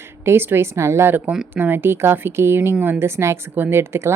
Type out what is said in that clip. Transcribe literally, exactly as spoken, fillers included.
Taste wise நல்லாயிருக்கும். நம்ம tea காஃபிக்கு ஈவினிங் வந்து ஸ்நாக்ஸுக்கு வந்து எடுத்துக்கலாம்.